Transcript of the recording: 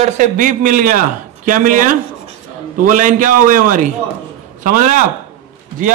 से बीप मिल गया, क्या मिल गया, तो वो लाइन क्या हो गई हमारी, समझ रहे हैं आप जी।